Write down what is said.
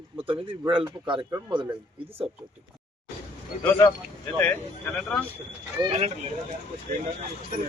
మొత్తం ఇది వెడల్పు కార్యక్రమం మొదలైంది. ఇది సబ్జెక్ట్.